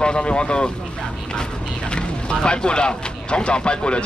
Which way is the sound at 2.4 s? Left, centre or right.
Left.